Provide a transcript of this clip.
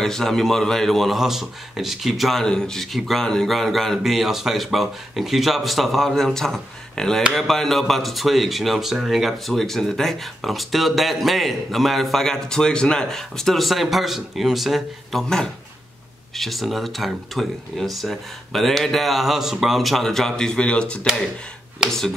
It's got me motivated to want to hustle and just keep grinding and just keep grinding and grinding and grinding and be in y'all's face, bro. And keep dropping stuff all the damn time. And let everybody know about the twigs, you know what I'm saying? I ain't got the twigs in the day, but I'm still that man. No matter if I got the twigs or not, I'm still the same person, you know what I'm saying? Don't matter. It's just another term, twigging, you know what I'm saying? But every day I hustle, bro. I'm trying to drop these videos today. It's a